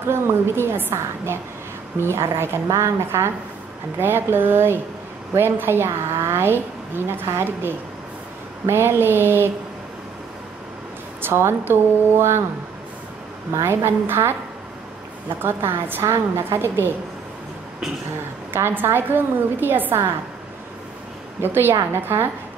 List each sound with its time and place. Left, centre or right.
0.0 s a woman's voice: right
4.0 s a woman's voice: right
5.9 s a woman's voice: right
11.1 s a woman's voice: right
13.7 s a woman's voice: right
15.4 s a woman's voice: right
18.5 s a woman's voice: right
21.4 s a woman's voice: right